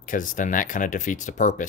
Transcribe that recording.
because then that kind of defeats the purpose.